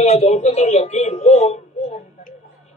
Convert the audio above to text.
دور کو، ترا یقین کو۔